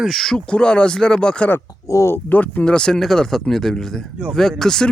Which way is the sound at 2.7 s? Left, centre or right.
Centre.